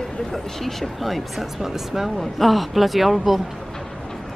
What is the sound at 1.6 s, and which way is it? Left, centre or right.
Speech, centre.